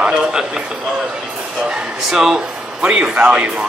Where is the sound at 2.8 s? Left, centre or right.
Centre.